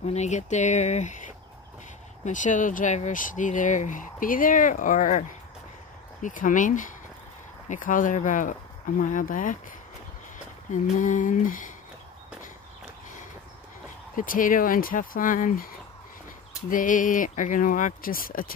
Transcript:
When I get there, my shuttle driver should either be there or be coming. I called her about a mile back. And then Potato and Teflon, they are gonna walk just a